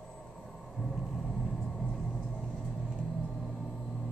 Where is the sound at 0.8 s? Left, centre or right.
Centre.